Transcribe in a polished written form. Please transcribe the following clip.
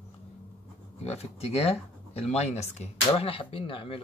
يبقى في اتجاه ال minus K. لو إحنا حابين نعمله.